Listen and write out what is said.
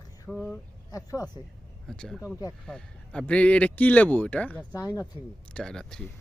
100 আছে। আচ্ছা, মোটামুটি 100 আছে। আপনি এটা কি লেবু? এটা China 3। China 3।